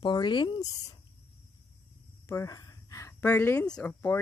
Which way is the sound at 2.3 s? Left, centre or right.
Centre.